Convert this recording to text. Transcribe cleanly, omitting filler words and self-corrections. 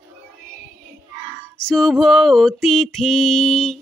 শুভ তিথি।